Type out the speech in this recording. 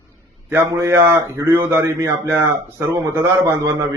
त्यामुळे या व्हिडिओद्वारे मी आपल्या सर्व मतदार बांधवांना.